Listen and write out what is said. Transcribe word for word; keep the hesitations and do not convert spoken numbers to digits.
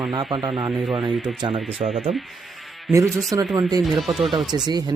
నా పంట నా నీరు అనే యూట్యూబ్ ఛానల్కి స్వాగతం. మీరు చూస్తున్నటువంటి మిరప తోట వచ్చేసి.